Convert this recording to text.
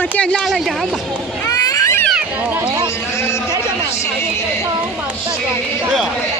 ကျန်လာလိုက်တာဟုတ်ပါ။ 对啊。